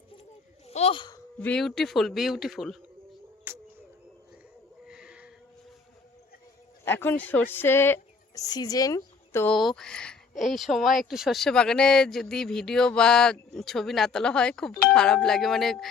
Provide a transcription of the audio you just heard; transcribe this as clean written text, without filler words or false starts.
ওহ, beautiful beautiful. এখন সর্ষে season, তো এই সময় একটু সর্ষে বাগানে যদি ভিডিও বা ছবি না তোলা হয় খুব খারাপ লাগে, মানে।